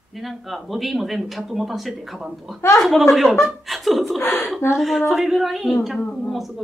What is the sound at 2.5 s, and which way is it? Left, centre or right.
Speech, left.